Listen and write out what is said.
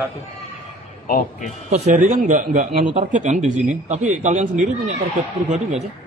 Oke. Coach Herry kan nggak nganu target kan di sini. Tapi kalian sendiri punya target pribadi nggak sih?